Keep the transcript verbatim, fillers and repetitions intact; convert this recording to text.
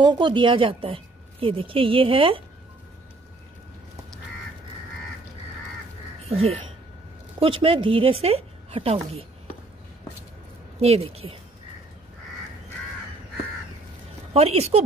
लोगों को दिया जाता है। ये देखिए, ये है, ये कुछ मैं धीरे से हटाऊंगी, ये देखिए, और इसको।